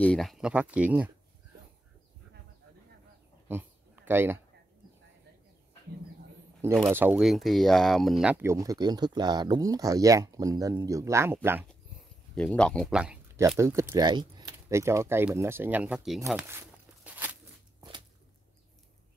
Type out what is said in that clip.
Gì nè, nó phát triển nè. Cây nè. Nói chung là sầu riêng thì mình áp dụng theo kiểu hình thức là đúng thời gian mình nên dưỡng lá một lần, dưỡng đọt một lần và tưới kích rễ để cho cây mình nó sẽ nhanh phát triển hơn.